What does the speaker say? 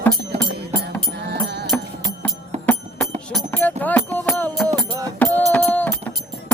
সুখে থাকো, ভালো থাকো।